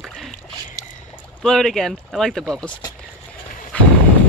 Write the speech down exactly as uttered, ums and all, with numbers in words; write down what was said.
Blow it again. I like the bubbles.